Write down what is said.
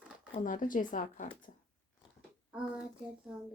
Onlar da ceza kartı. Aa, cezalı.